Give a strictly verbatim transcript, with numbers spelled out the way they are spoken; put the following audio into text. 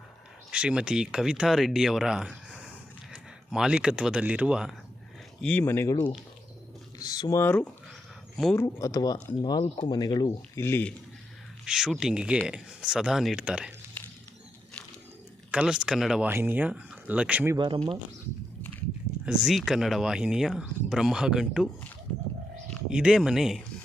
ಶ್ರೀಮತಿ ಕವಿತಾ ರೆಡ್ಡಿಯವರ ಮಾಲೀಕತ್ವದಲ್ಲಿರುವ ಈ ಮನೆಗಳು ಸುಮಾರು ಮೂರು ಅಥವಾ ನಾಲ್ಕು ಮನೆಗಳು ಇಲ್ಲಿ ಶೂಟಿಂಗಿಗೆ ಸದಾ ನೀಡ್ತಾರೆ. ಕಲರ್ಸ್ ಕನ್ನಡ ವಾಹಿನಿಯ ಲಕ್ಷ್ಮೀ ಬಾರಮ್ಮ, ಝೀ ಕನ್ನಡ ವಾಹಿನಿಯ ಬ್ರಹ್ಮಗಂಟು, ಇದೇ ಮನೆ.